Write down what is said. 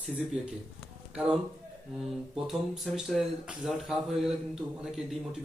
CGPA কে। কারণ প্রথম সেমিস্টারের রেজাল্ট খারাপ হয়ে গেলে কিন্তু অনেকে ডিমোটিভেট।